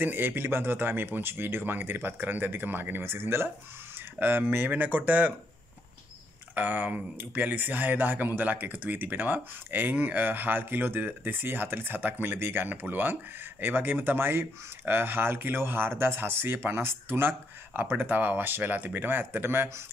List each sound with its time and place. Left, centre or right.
0.0 s speech: right
6.5 s speech: right